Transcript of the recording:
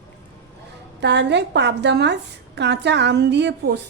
তাহলে পাবদা মাছ কাঁচা আম দিয়ে পোস্ত।